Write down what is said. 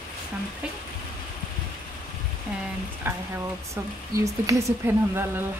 Some pink. And I have also used the glitter pen on that little